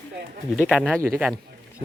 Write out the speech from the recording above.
อยู่ด้วยกันนะฮะอยู่ด้วยกัน